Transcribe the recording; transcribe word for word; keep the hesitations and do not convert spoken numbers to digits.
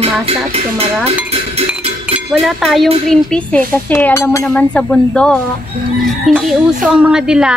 Lumasa at sumarap. Wala tayong green peas eh, kasi alam mo naman sa bundok, hindi uso ang mga dila.